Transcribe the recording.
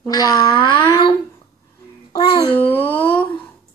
1, 2.